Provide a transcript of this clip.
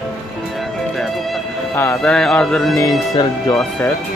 Sir. Ito na yung order ni Sir Joseph.